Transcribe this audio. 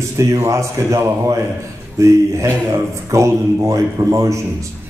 To you, Oscar De La Hoya, the head of Golden Boy Promotions.